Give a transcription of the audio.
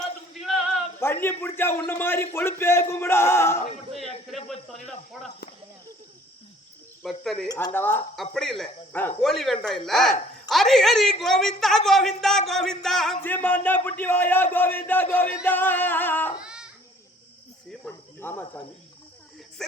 பண்ணி புடிச்சா உன்ன மாதிரி கொழுப்பே கும்பிடா. பக்தனே, ஆண்டவா. அப்படி இல்ல, கோழி வேண்டாம் இல்ல. ஹரி ஹரி கோவிந்தா கோவிந்தா கோவிந்தா. சீமாண்டா புட்டி வாயா கோவிந்தா கோவிந்தா. சீமான். ஆமா சாமி.